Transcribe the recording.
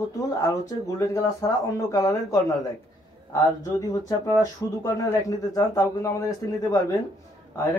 পুতুল আর হচ্ছে golden colour ছাড়া অন্য কালারের কর্নার র্যাক। আর যদি হচ্ছে আপনারা শুধু কর্নার র্যাক নিতে চান তাও কিন্তু আমাদের কাছ থেকে নিতে পারবেন। আর এটা